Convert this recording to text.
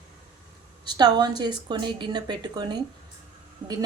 Stove on చేసుకొని గిన్నె పెట్టుకొని గిన్నె.